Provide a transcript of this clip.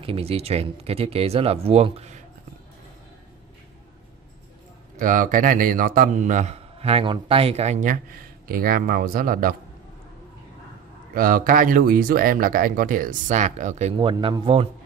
Khi mình di chuyển, cái thiết kế rất là vuông. Cái này này nó tầm hai ngón tay các anh nhé. Cái gam màu rất là độc. Các anh lưu ý giúp em là các anh có thể sạc ở cái nguồn 5V.